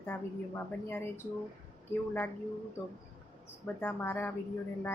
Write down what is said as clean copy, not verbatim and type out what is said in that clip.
બધા વિડીયોમાં બન્યા રહેજો. કેવું લાગ્યું તો બધા મારા વિડીયોને.